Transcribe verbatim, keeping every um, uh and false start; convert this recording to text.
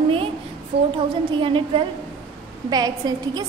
में four thousand three hundred twelve bags हैं, ठीक है।